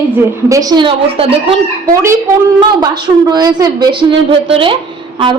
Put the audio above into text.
এই যে বেসিনের অবস্থা দেখুন, পরিপূর্ণ বাসন রয়েছে বেসিনের ভেতরে, আর।